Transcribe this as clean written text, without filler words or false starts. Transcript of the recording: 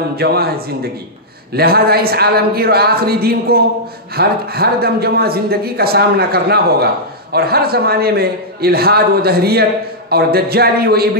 जमा है ज़िंदगी। लिहाजा इस आलमगीर और आखिरी दीन को हर दम जमा ज़िंदगी का सामना करना होगा और हर ज़माने में इल्हाद व दहरियत और दज्जाली व।